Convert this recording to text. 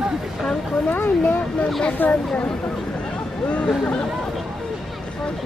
来ないね、ママさんが。うん。